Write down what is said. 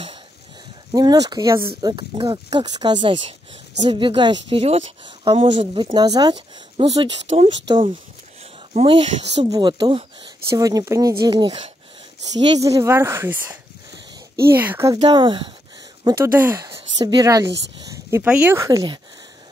Немножко я, как сказать, забегаю вперед, а может быть назад. Но суть в том, что мы в субботу, сегодня понедельник, съездили в Архыз. И когда мы туда собирались и поехали,